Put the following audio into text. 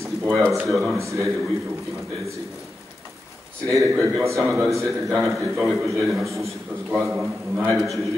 Bojao se od one srijede ujutro u kinoteci. Srijede koja je bila samo 20 dana prije toliko željenog susreta s glazbom u najvećoj.